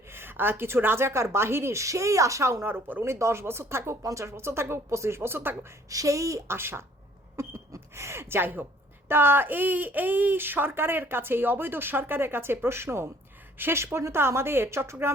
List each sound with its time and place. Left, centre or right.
0.1 s speech: right
5.9 s a woman's voice: right
6.6 s speech: right